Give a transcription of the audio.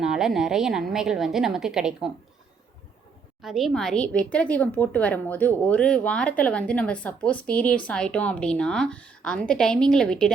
நிறைய நன்மைகள் வந்து நமக்கு கிடைக்கும். அதே மாதிரி வெத்தலை தீபம் போட்டு வரும்போது ஒரு வாரத்தில் வந்து நம்ம சப்போஸ் பீரியட்ஸ் ஆகிட்டோம் அப்படின்னா அந்த டைமிங்கில் விட்டுட்டு.